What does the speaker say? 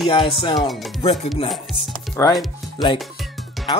Sound recognized, right? Like, I